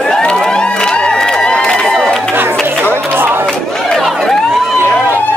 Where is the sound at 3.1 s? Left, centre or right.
Right.